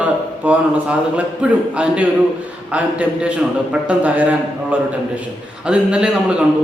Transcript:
പോകാനുള്ള സാധ്യതകൾ എപ്പോഴും അതിന്റെ ഒരു ടെംപ്റ്റേഷൻ ഉണ്ട്, പെട്ടെന്ന് തകരാൻ ഉള്ള ഒരു ടെംപ്റ്റേഷൻ. അത് ഇന്നലെ നമ്മൾ കണ്ടു.